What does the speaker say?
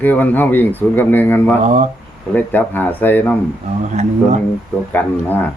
คือมันเฮาวิ่ง 0 กับ 1 กันบ่ อ๋อ ก็เลยจับ 5 ใส่นำ อ๋อ 51 ตัวหนึ่งตัวกันนะ